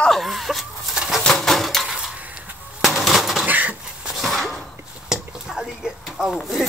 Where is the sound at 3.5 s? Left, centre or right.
Right.